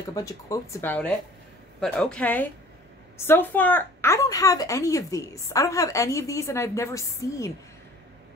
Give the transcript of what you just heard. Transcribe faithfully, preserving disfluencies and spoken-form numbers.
A bunch of quotes about it, but okay. So far, I don't have any of these. I don't have any of these, and I've never seen.